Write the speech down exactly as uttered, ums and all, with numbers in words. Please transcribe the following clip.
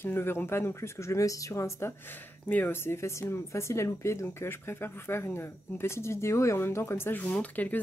Qui ne le verront pas non plus, parce que je le mets aussi sur Insta, mais euh, c'est facile, facile à louper, donc euh, je préfère vous faire une, une petite vidéo et en même temps comme ça je vous montre quelques